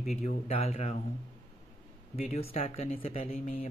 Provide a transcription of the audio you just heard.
Video डाल रहा हूँ। वीडियो स्टार्ट करने से पहले मैं ये